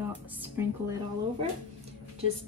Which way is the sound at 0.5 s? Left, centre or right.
Centre.